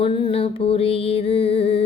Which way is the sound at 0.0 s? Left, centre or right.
Left.